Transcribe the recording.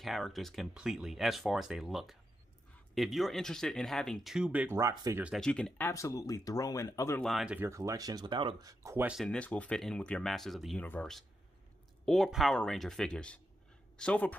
Characters completely as far as they look. If you're interested in having two big rock figures that you can absolutely throw in other lines of your collections without a question, this will fit in with your Masters of the Universe or Power Ranger figures. So for